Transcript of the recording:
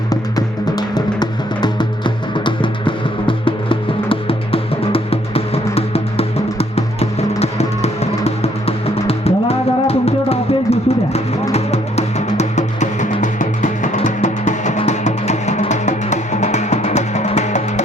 चला जरा तुमचे डावपेच दिसू द्या.